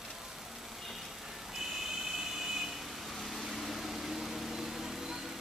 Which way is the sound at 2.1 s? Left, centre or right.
Centre.